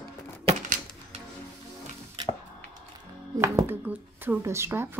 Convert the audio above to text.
We want to go through the strap.